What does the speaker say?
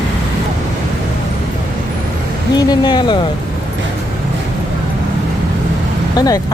นี่แน่ๆเลย ไปไหนคะ?